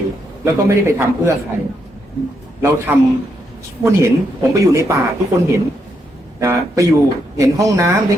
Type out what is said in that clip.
แล้วก็ไม่ได้ไปทำเพื่อใคร เราทำทุกคนเห็น ผมไปอยู่ในป่าทุกคนเห็น นะไปอยู่เห็นห้องน้ำ